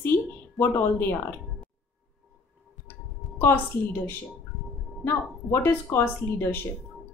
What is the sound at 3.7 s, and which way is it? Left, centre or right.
Speech, left.